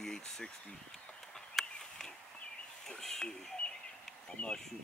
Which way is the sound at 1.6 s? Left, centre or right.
Centre.